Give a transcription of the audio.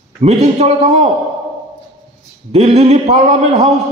Meeting chole tongo Delhi ni Parliament House.